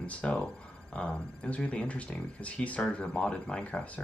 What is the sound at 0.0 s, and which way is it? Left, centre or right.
Speech, left.